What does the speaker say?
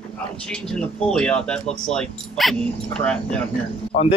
I'm changing the pulley out. That looks like fucking crap down here. On